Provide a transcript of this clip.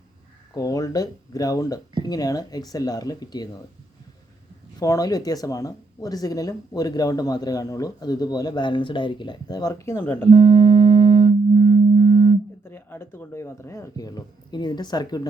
Called, ground ഇങ്ങനെയാണ് XLRൽ fit ചെയ്യുന്നത്. ഫോണോയിൽ വ്യത്യാസമാണ്. ഒരു സിഗ്നലും ഒരു ഗ്രൗണ്ട് മാത്രമേ കാണുള്ളൂ. അത് ഇതുപോലെ ബാലൻസ്ഡ് ആയിരിക്കില്ല. അത് വർക്ക് ചെയ്യുന്നുണ്ടല്ലോ, ഇത്ര അടുത്ത് കൊണ്ടുപോയി മാത്രമേ വർക്ക് ചെയ്യുള്ളൂ. ഇനി ഇതിന്റെ സർക്യൂട്ടിനെ.